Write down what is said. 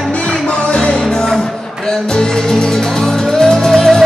Morena, Morena.